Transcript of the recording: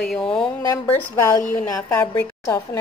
Yung Members Value na fabric softener.